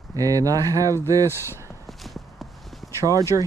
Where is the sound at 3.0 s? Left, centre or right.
Right.